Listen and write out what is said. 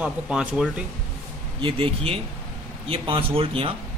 आपको 5 वोल्ट, ये देखिए ये 5 वोल्ट यहाँ।